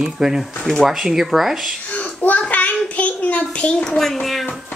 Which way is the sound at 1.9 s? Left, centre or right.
Left.